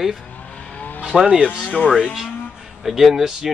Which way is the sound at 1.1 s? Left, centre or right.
Centre.